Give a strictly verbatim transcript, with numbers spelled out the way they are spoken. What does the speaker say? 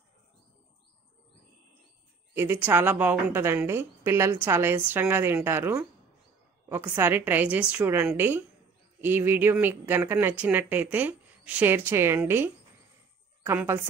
ఇది చాలా బాగుంటుందండి, పిల్లలు చాలా ఇష్టంగా తింటారు. ఒకసారి ట్రై చేసి చూడండి. ఈ వీడియో మీకు గనక నచ్చినట్టయితే షేర్ చేయండి కంపల్సరీ.